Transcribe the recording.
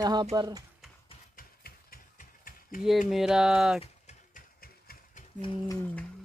यहाँ पर ये मेरा।